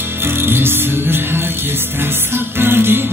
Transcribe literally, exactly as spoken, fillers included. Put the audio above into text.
Bir sır herkesten saklar gibi.